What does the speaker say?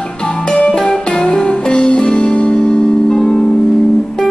(no speech)